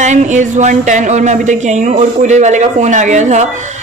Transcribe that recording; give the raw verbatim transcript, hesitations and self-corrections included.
Time is one ten और मैं अभी तक यहीं हूँ और कुरियर वाले का फ़ोन आ गया था।